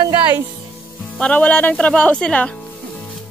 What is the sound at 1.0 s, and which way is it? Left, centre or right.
Speech, centre.